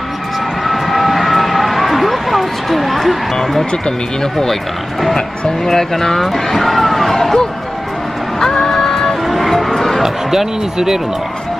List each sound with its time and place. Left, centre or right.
0.7 s vehicle: centre
3.8 s speech: centre
5.7 s speech: centre
8.4 s music: centre
9.3 s music: centre
10.0 s speech: centre